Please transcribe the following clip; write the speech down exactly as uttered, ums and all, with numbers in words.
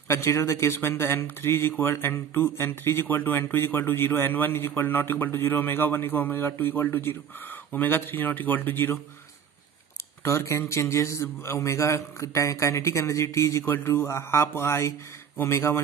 Consider the case when the n three is equal n two n three is equal to n two is equal to zero, n one is equal not equal to zero, omega one equal omega two equal to zero, omega three is not equal to zero. Torque n changes omega kinetic energy T is equal to half I omega one.